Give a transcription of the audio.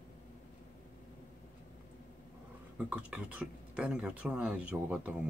그러니까 계속 팬은 계속 틀어놔야지 저거 갖다가.